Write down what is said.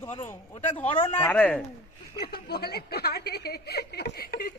ধরো, ওটা ধরো না। কারে? বলে কারে।